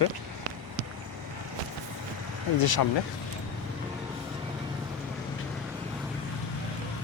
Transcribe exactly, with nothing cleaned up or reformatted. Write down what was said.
এই যে সামনে।